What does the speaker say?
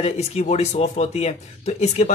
इसकी body soft होती है। तो इसके पास।